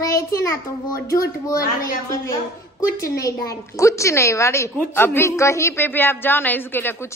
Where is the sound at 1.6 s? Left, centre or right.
Left.